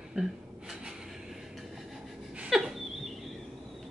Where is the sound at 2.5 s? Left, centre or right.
Centre.